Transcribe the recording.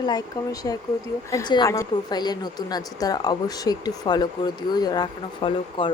Like, comment, share করে দিও। আর যারা আমার প্রোফাইলে নতুন আছে তারা অবশ্যই একটু ফলো করে দিও, যারা এখনও ফলো করো।